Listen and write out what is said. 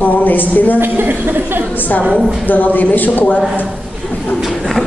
О, наистина. Само дано да има и шоколад.